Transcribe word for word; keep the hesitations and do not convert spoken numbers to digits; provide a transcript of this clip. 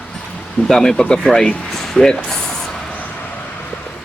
Yung tama yung pagka-fry. Yes.